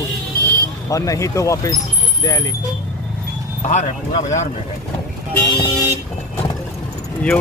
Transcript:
और नहीं तो वापस दिल्ली। बाहर है, पूरा बाजार में है। ये।